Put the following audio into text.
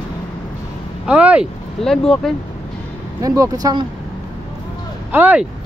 Ơi, lên buộc đi. Lên buộc cái xong. Ơi.